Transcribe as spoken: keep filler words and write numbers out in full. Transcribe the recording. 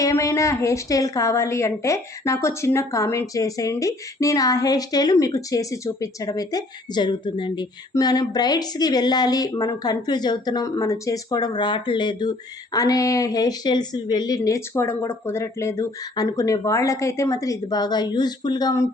ఏమైనా hair style కావాలి అంటే నాకు చిన్న కామెంట్ చేసేయండి. నేను ఆ హెయిర్ స్టైల్ మీకు చేసి చూపించడం అయితే జరుగుతుందండి. మనం బ్రైడ్స్కి వెళ్ళాలి, మనం కన్ఫ్యూజ్ అవుతున్నాం, మనం చేసుకోవడం రావట్లేదు అనే హెయిర్ స్టైల్స్ వెళ్ళి నేర్చుకోవడం కూడా కుదరట్లేదు అనుకునే వాళ్ళకైతే మాత్రం ఇది బాగా యూజ్ఫుల్గా ఉంటుంది.